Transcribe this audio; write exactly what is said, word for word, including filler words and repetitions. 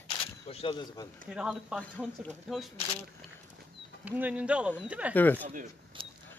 Hoş geldiniz efendim. Kiralık fayton turu. Hoş bulduk. Bunun önünde alalım, değil mi? Evet. Alıyorum.